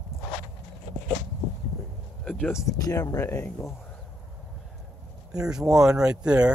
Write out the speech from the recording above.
Adjust the camera angle. There's one right there.